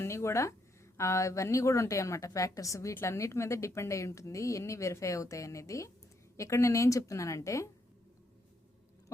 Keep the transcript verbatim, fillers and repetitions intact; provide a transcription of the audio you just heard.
అన్నీ కూడా ఇవన్నీ కూడా ఉంటాయి అన్నమాట ఫ్యాక్టర్స్. వీటిలన్నిటి మీద డిపెండ్ అయి ఉంటుంది ఎన్ని వెరిఫై అవుతాయి అనేది. ఇక్కడ నేను ఏం చెప్తున్నానంటే.